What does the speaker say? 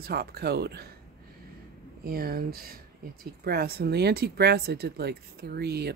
Top coat and antique brass. And the antique brass I did like 3 at